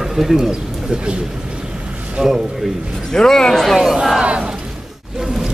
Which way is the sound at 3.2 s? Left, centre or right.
Centre.